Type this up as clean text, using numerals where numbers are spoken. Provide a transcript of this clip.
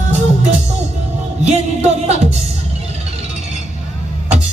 กระตุกเย็นก็ตัก